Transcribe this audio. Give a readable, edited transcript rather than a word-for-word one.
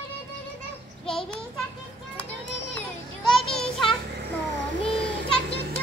Baby shark, baby shark, mommy shark.